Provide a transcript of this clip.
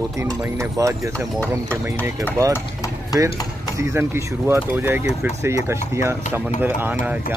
2-3 महीने बाद, जैसे मुहर्रम के महीने के बाद फिर सीज़न की शुरुआत हो जाएगी, फिर से ये कश्तियाँ समंदर आना।